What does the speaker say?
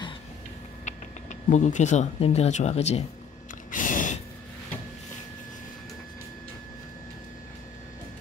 목욕해서 냄새가 좋아, 그지?